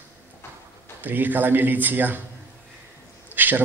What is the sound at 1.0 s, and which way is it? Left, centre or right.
A man's voice, right.